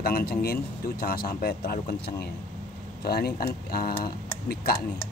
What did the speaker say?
Kita ngencengin itu jangan sampai terlalu kenceng ya, soalnya ini kan mika nih.